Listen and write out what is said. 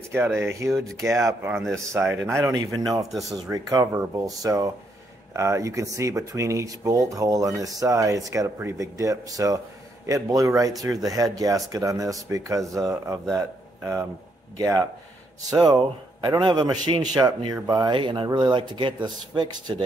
It's got a huge gap on this side, and I don't even know if this is recoverable. So you can see between each bolt hole on this side, it's got a pretty big dip. So it blew right through the head gasket on this because of that gap. So I don't have a machine shop nearby, and I really like to get this fixed today.